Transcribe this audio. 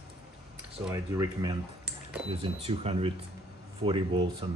So I do recommend using 240 volts on